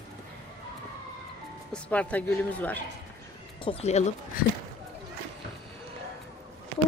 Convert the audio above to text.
Isparta gülümüz var. Koklayalım.